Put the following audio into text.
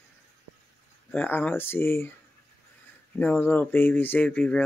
But I don't see no little babies. They'd be really